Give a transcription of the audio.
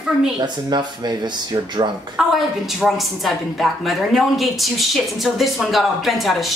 For me. That's enough, Mavis. You're drunk. Oh, I have been drunk since I've been back, Mother. No one gave two shits until this one got all bent out of.